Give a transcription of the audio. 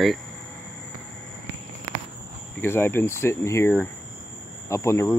Because I've been sitting here up on the roof.